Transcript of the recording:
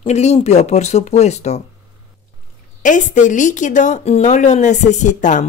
Limpio, por supuesto. Este líquido no lo necesitamos.